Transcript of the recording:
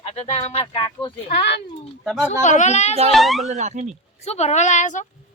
આ તો તાર અમાર કાકો છે. તમારા આમ શું ભરવા કાકો ફૂલકી લાયા છો? ખાવા બદલે રાખે નહીં. શું ભરવા લાયા છો?